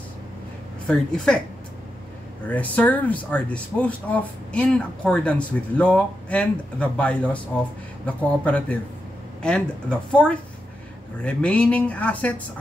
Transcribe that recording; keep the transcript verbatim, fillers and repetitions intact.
Third effect, reserves are disposed of in accordance with law and the bylaws of the cooperative. And the fourth, remaining assets.